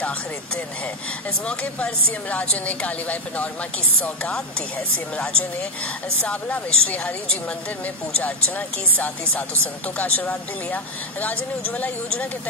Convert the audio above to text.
आखिरी दिन है। इस मौके पर सीएम राजे ने कालीबाई पनोरमा की सौगात दी है। सीएम राजे ने साबला में श्री हरि जी मंदिर में पूजा अर्चना की, साथ ही साधु संतों का आशीर्वाद भी लिया। राजे ने उज्ज्वला योजना के